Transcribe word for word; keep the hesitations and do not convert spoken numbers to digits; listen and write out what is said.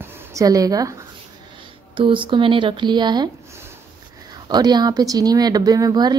चलेगा। तो उसको मैंने रख लिया है। और यहाँ पे चीनी मैं डब्बे में भर।